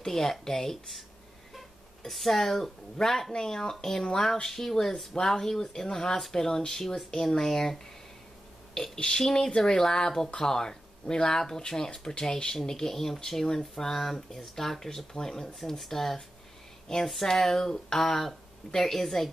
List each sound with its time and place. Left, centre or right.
0.0 s speech: centre
2.0 s speech: centre
8.7 s speech: centre